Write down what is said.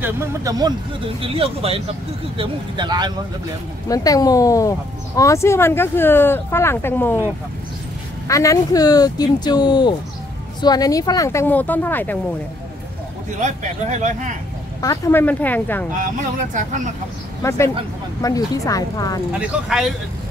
มันจะม่นคือถึงจะเลี้ยวคือใบครับคือแตงโมกินแต่ลายมันแหลม เหมือนแตงโม อ๋อ ชื่อมันก็คือฝรั่งแตงโม อันนั้นคือกิมจู ส่วนอันนี้ฝรั่งแตงโมต้นเท่าไหร่แตงโมเนี่ย ปกติ108ให้105 ปั๊ดทำไมมันแพงจัง มันเราสายพันธุ์มันครับ มันเป็น มันอยู่ที่สายพันธุ์ อันนี้เขาขาย